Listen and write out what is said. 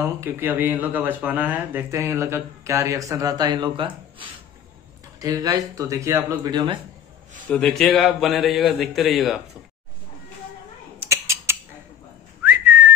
हूँ क्योंकि अभी इन लोग का बचपना है। देखते हैं इन लोग का क्या रिएक्शन रहता है इन लोग का। ठीक है गाइस, तो देखिए आप लोग वीडियो में, तो देखिएगा, आप बने रहिएगा, देखते रहिएगा आप सब।